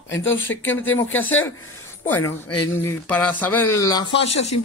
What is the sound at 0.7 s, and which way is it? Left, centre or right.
Speech, centre.